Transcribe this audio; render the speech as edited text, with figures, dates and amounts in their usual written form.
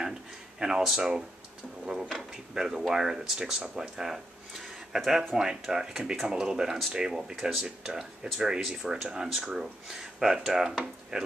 And also a little bit of the wire that sticks up like that. At that point, it can become a little bit unstable because it's very easy for it to unscrew. But at